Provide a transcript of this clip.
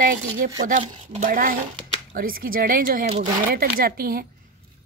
है कि ये पौधा बड़ा है और इसकी जड़ें जो हैं वो गहरे तक जाती हैं।